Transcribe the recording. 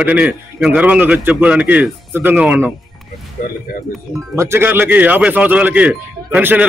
అని మేము గర్వంగా చెప్పుకోవడానికి సిద్ధంగా ఉన్నాం. మత్స్యకారులకి 50 సంవత్సరాలకి పెన్షన్.